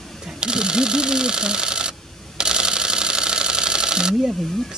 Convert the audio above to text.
Gie, gie, gie. We have a look.